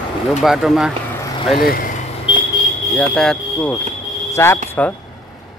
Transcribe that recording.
यो बाटोमा अहिले यातायातको चाप छ।